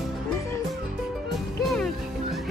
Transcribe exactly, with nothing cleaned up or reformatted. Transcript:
Good.